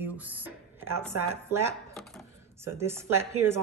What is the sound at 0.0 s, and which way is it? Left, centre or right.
Speech, centre.